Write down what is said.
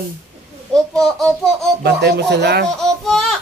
Opo, opo, opo. Bantay mo sila. Opo, opo.